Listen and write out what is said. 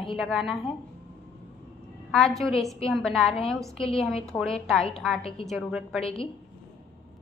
नहीं लगाना है। आज जो रेसिपी हम बना रहे हैं उसके लिए हमें थोड़े टाइट आटे की ज़रूरत पड़ेगी।